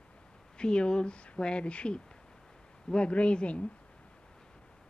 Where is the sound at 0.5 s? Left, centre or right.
Left.